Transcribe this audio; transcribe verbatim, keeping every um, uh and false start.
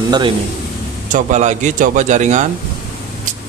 Bener ini. Coba lagi, coba jaringan.